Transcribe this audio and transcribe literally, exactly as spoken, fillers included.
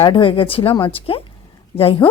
Tired হয়ে গেছিলাম আজকে। যাই হোক।